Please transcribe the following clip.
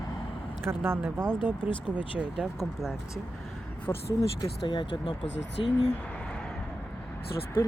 Карданний вал до оприскувача йде в комплекті. Форсуночки стоять однопозиційні з розпилювачем.